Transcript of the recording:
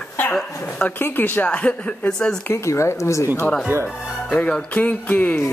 A kinky shot. It says kinky, right? Let me see. Kinky, Hold on. Yeah. There you go. Kinky.